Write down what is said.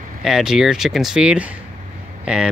Add to your chicken's feed and